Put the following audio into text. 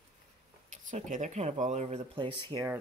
It's okay, they're kind of all over the place here.